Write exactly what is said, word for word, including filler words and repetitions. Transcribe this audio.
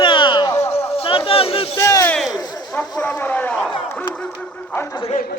Sardar Hussain. சூப்பரா போறாயா. அஞ்சு second.